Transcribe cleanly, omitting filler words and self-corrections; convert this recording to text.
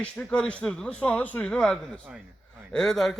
İşte karıştırdınız, sonra suyunu verdiniz. Aynen. Evet.